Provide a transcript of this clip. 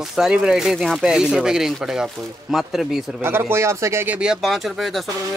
सारी वैरायटीज यहाँ पे 20 रुपए की रेंज पड़ेगा आपको, मात्र 20 रुपए। अगर कोई आपसे कहे कि भैया 5 रुपए 10 रुपए में।